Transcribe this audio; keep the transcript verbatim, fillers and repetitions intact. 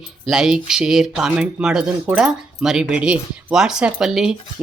Like, share, comment ಮಾಡೋದನ್ನು ಕೂಡ ಮರಿಬೇಡಿ. ವಾಟ್ಸಪ್ಪಲ್ಲಿ.